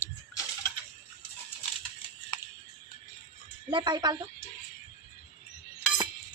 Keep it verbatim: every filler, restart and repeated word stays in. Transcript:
લે પાઇપ આલ તો.